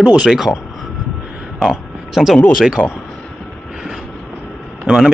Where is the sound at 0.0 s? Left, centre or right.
Centre.